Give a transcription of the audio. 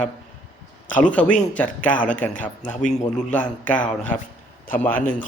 ขาลุกขาวิ่งจัด 9 แล้วกันครับนะวิ่งบนรุ่นล่าง 9 นะครับทำมา1